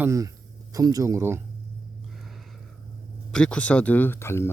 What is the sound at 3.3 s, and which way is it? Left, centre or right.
Speech, centre.